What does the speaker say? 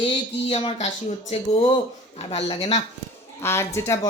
কি আমার কাশি হচ্ছে গো, আর ভাল লাগে না। আর যেটা।